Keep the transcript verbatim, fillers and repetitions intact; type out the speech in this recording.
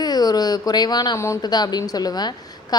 ஒரு குறைவான அமௌண்ட்டு தான் அப்படின்னு சொல்லுவேன்.